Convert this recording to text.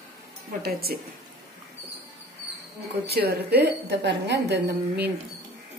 போட்டாச்சு. கொச்சி வருது. இதை பாருங்க, இந்த மீன்.